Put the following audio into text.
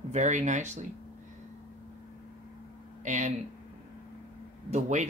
very nicely. And the weight